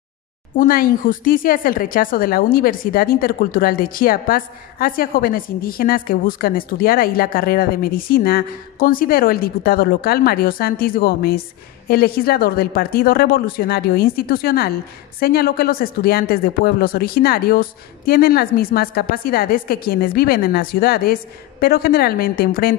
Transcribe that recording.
Una injusticia es el rechazo de la Universidad Intercultural de Chiapas hacia jóvenes indígenas que buscan estudiar ahí la carrera de medicina, consideró el diputado local Mario Santis Gómez. El legislador del Partido Revolucionario Institucional señaló que los estudiantes de pueblos originarios tienen las mismas capacidades que quienes viven en las ciudades, pero generalmente enfrentan